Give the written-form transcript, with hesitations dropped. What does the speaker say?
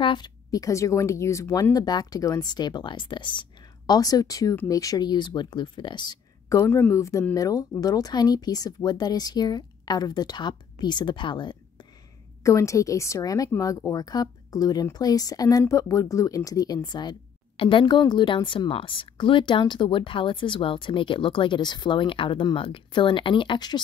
Craft because you're going to use one in the back to go and stabilize this. Also, to make sure to use wood glue for this. Go and remove the middle little tiny piece of wood that is here out of the top piece of the pallet. Go and take a ceramic mug or a cup, glue it in place, and then put wood glue into the inside. And then go and glue down some moss. Glue it down to the wood pallets as well to make it look like it is flowing out of the mug. Fill in any extra